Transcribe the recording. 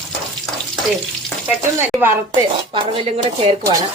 പെട്ടെന്ന് തന്നെ വറുത്ത് വറവലും കൂടെ ചേർക്കുവാണ്.